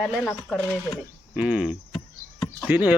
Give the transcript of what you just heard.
నాకు కరువు అయిపోయినాయి. తిని.